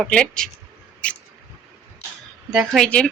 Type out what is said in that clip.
Chocolate. দেখো এই যে।